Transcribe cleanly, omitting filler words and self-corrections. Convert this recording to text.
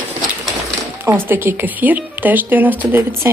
Ось такий кефір, теж 99 центів.